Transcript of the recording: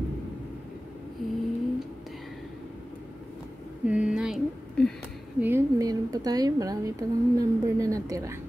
8, 9. Ayan, meron pa tayo. Marami pa ng number na natira.